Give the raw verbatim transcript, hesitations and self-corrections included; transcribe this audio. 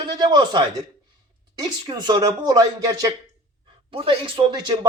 Çözecek olsaydık x gün sonra bu olayın gerçek, burada x olduğu için.